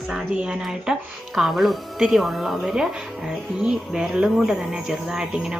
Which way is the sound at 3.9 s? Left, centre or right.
Centre.